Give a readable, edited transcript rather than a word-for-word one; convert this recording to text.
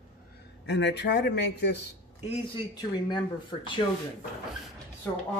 And I try to make this easy to remember for children. So